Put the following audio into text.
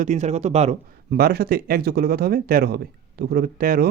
3 4 কত? 12, 12-র সাথে 1 যোগ করলে কত হবে? 13 হবে। তো উপরে হবে 13।